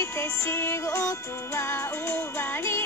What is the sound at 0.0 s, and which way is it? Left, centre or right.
Music, left.